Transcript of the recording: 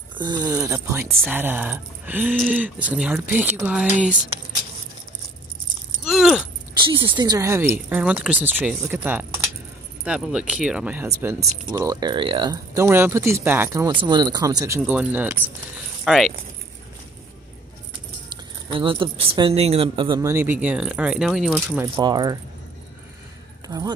Ugh, the poinsettia. It's gonna be hard to pick, you guys. Ugh, Jesus, things are heavy. All right, I want the Christmas tree. Look at that. That would look cute on my husband's little area. Don't worry, I'm gonna put these back. I don't want someone in the comment section going nuts. All right. And let the spending of the money begin. All right, now we need one for my bar. Do I want